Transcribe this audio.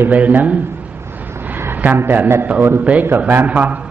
វិលហ្នឹងកាន់តែអាណិតប្អូនពេក ក៏បានហោះ។